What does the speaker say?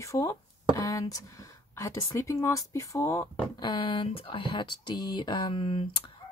Before, and I had the sleeping mask before, and I had the